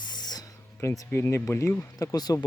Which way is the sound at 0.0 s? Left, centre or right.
Left.